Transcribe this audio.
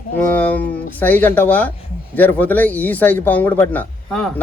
Size అంటావా జరిపోతులే ఈ size పాము కూడా పట్టిన.